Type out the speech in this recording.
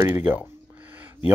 Ready to go. The